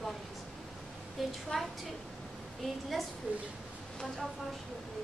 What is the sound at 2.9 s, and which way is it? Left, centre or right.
Speech, centre.